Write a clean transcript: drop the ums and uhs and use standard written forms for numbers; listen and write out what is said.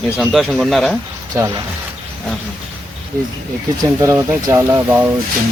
మీరు సంతోషంగా ఉన్నారా? చాలా. ఎక్కించిన తర్వాత చాలా బాగా వచ్చింది.